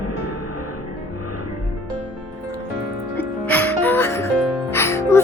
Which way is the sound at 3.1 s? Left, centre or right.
Centre.